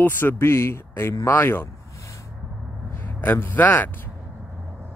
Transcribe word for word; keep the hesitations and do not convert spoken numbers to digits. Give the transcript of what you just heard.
Also be a Mayon. And that.